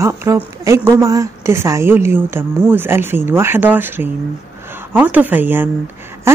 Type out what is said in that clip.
عقرب الجمعة 9 يوليو تموز 2021. عاطفيا.